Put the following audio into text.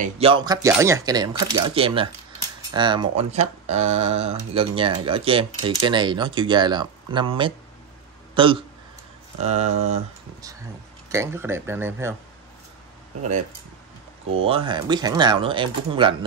Do ông khách gửi nha, cái này ông khách gửi cho em nè. Một anh khách gần nhà gửi cho em. Thì cái này nó chiều dài là 5,4 m, cán rất là đẹp nè anh em thấy không, rất là đẹp. Của hãng biết hãng nào nữa em cũng không rành.